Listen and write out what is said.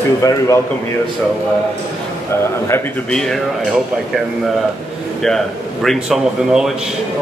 Feel very welcome here, so I'm happy to be here. I hope I can bring some of the knowledge.